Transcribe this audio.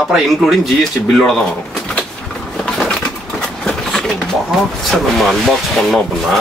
அப்புறம் including GST பில்லோட தான் வரும். ஸோ பாக்ஸை நம்ம அன்பாக்ஸ் பண்ணோம் அப்படின்னா.